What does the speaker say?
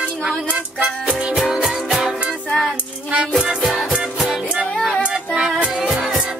の中、熊さんに出会った。